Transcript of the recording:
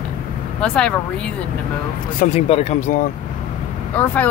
Unless I have a reason to move. Something better comes along. Or if I